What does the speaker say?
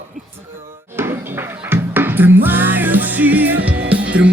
Тримаючи.